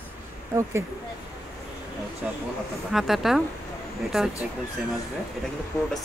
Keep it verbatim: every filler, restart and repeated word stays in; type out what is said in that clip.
ওকে, হচ্ছে আপু হাতাটা, হাতাটা এটা একদম সেম আসবে। এটা কিন্তু পুরোটা।